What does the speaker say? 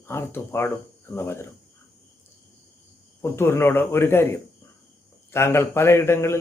ആർത്തു പാടും എന്ന വചനം. പുത്തൂരിനോട് ഒരു കാര്യം, താങ്കൾ പലയിടങ്ങളിൽ